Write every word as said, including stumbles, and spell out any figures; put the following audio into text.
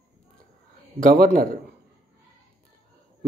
Governor.